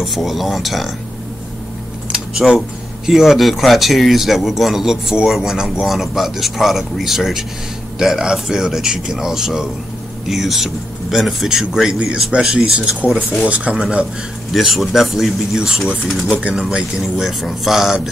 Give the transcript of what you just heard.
For a long time. So here are the criteria that we're going to look for when I'm going about this product research that I feel that you can also use to benefit you greatly, especially since quarter four is coming up. This will definitely be useful if you're looking to make anywhere from 5 to